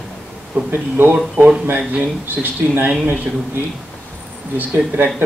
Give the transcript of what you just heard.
तो फिर लोट pot magazine 69 में शुरू की, जिसके करेक्टर।